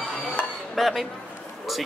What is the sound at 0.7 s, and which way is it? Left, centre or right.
Speech, centre.